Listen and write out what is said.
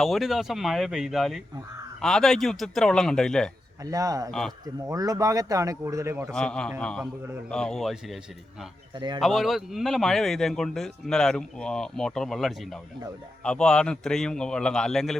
ഒരു ദിവസം മഴ പെയ്താൽ അതായിരിക്കും ഇത്ര വെള്ളം കണ്ടില്ലേ? അല്ല, മുകളിലെ ഭാഗത്താണ് കൂടുതൽ മോട്ടോർ പമ്പുകൾ ഉള്ളത്. ഓ, അത് ശരി, അത് ശരി. അപ്പോൾ ഇന്നലെ മഴ പെയ്തത് കൊണ്ട് ഇന്നലെ ആരും മോട്ടോർ വെള്ളം അടിച്ചിട്ടുണ്ടാവില്ല. ഉണ്ടാവില്ല. അപ്പോൾ ആണ് ഇത്രയും വെള്ളം. അല്ലെങ്കിൽ.